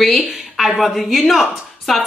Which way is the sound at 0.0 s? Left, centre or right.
Centre.